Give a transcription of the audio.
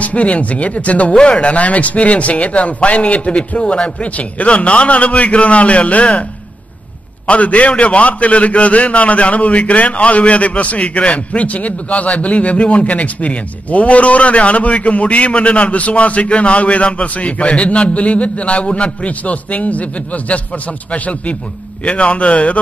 Experiencing it. It's in the Word and I'm experiencing it. I'm finding it to be true and I'm preaching it. ஏதோ நான் அனுபவிக்கிறதுனாலே அல்ல, அது தேவனுடைய வார்த்தையில் இருக்கிறது, நான் அதை அனுபவிக்கிறேன், ஆகவே அதை பிரசங்கிக்கிறேன். I'm preaching it because I believe everyone can experience it. ஒவ்வொருவரும் அதை அனுபவிக்க முடியும் என்று நான் விசுவாசிக்கிறேன், ஆகவே தான் பிரசங்கிக்கிறேன். If I did not believe it, then I would not preach those things if it was just for some special people. ஏதோ